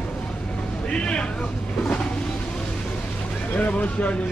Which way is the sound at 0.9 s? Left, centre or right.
Left.